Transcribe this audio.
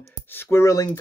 Squirreling.